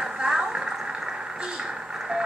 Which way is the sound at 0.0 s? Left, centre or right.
Centre.